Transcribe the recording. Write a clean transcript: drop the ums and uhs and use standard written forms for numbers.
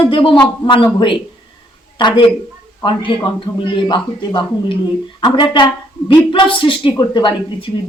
দেব মানব হয়ে তাদের কণ্ঠে কণ্ঠ মিলিয়ে, বাহুতে বাহু মিলিয়ে আমরা একটা বিপ্লব সৃষ্টি করতে পারি পৃথিবীর।